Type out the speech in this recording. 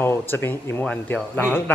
后这边萤幕按掉，然后让。